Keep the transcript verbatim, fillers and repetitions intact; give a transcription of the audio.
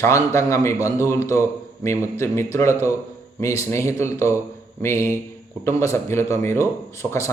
ప్రశాంతంగా మీ బంధువులతో, మీ మిత్రులతో, మీ స్నేహితులతో, మీ కుటుంబ సభ్యులతో మీరు సుఖ.